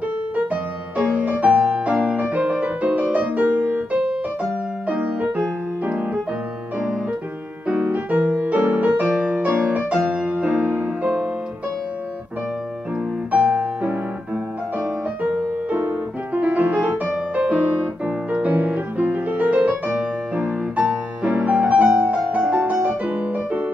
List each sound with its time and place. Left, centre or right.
0.5 s music: right
7.6 s music: right
13.3 s music: right
15.3 s music: right
19.9 s music: centre
20.4 s music: right